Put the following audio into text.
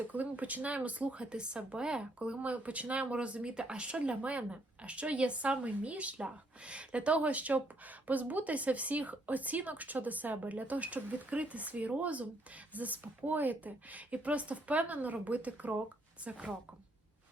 Коли ми починаємо слухати себе, коли ми починаємо розуміти, а що для мене, а що є саме мій шлях, для того, щоб позбутися всіх оцінок щодо себе, для того, щоб відкрити свій розум, заспокоїти і просто впевнено робити крок за кроком.